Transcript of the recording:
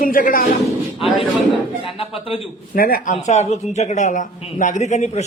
तुमच्याकडे आला. आम्ही त्यांना पत्र देऊ. नाही नाही, आमचा अर्ज तुमच्याकडे आला, नागरिकांनी प्रश्न.